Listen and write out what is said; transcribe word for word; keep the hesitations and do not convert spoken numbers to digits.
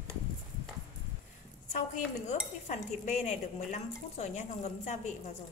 Sau khi mình ướp cái phần thịt bê này được mười lăm phút rồi nhé, nó ngấm gia vị vào rồi.